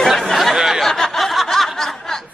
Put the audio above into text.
Yeah.